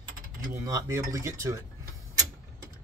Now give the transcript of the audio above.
You will not be able to get to it.